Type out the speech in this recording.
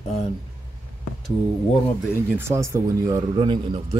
And to warm up the engine faster when you are running in a